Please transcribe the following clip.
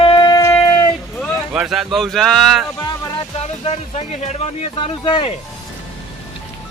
વરસાદ બહુ છે. વરસાદ ચાલુ છે, સંગે હેડવાનું એ ચાલુ છે.